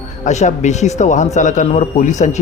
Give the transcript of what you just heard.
अशा बेशिस्त वाहन चालकांवर पोलिसांची.